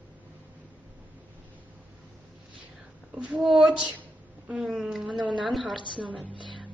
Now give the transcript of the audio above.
Ոչ, Նոնան հարցնում է։